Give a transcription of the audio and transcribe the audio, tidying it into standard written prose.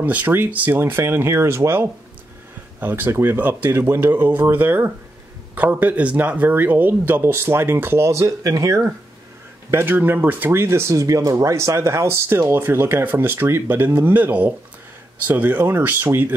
From the street, ceiling fan in here as well. Looks like we have updated window over there. Carpet is not very old, double sliding closet in here. Bedroom number 3, this is be on the right side of the house still if you're looking at it from the street, but in the middle. So the owner's suite.